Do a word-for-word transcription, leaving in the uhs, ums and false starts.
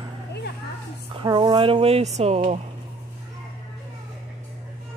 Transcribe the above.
curl right away, so.